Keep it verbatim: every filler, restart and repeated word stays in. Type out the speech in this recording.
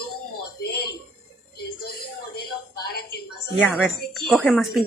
Un modelo. Les doy un modelo para que más o menos Ya, a ver, se guíen. coge más pintura.